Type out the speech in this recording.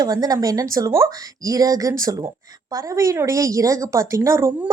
வந்து நம்ம என்னன்னு சொல்லுவோம்? இறகுன்னு சொல்லுவோம். பறவையினுடைய இறகு பார்த்திங்கன்னா ரொம்ப